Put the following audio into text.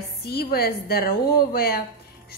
Красивые, здоровые.